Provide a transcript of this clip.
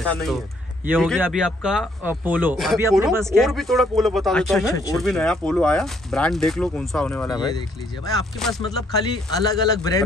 ऐसा नहीं है। ये हो गया अभी आपका पोलो। अभी अपने पास क्या और भी थोड़ा पोलो बता देता हूँ मैं, और भी नया पोलो आया, ब्रांड देख लो कौन सा होने वाला है भाई। ये देख लीजिए भाई, आपके पास मतलब खाली अलग अलग ब्रांड।